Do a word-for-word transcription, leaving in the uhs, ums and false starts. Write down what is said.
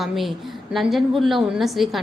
నంజన్గూడ్లో ఉన్న శ్రీ.